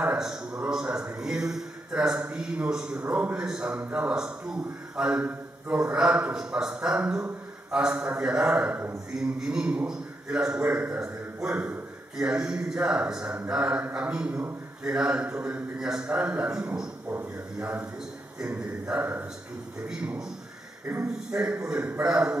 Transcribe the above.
Sudorosas de miel, tras pinos y robles andabas tú a los ratos pastando, hasta que a dar al confín vinimos de las huertas del pueblo, que al ir ya a desandar camino del alto del Peñascal la vimos, porque a ti antes enderezar la testuz te vimos, en un cerco del prado.